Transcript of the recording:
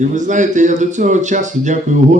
І ви знаєте, я до цього часу дякую.